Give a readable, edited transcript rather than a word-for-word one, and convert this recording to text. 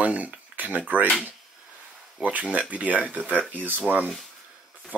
One can agree, watching that video, that that is one